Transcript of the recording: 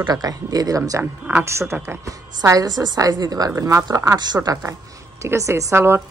টাকায় দিয়ে দিলাম যান, 800 টাকায়। সাইজ আছে, সাইজ নিতে পারবেন মাত্র 800 টাকায়, ঠিক আছে। সালোয়ার।